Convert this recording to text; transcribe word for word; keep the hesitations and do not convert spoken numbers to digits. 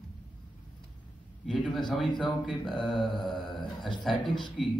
ये जो मैं समझता हूँ कि एस्थेटिक्स की।